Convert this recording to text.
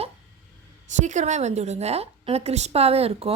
சீக்கிரமாக வெந்துவிடுங்க, நல்லா கிறிஸ்பாகவே இருக்கும்.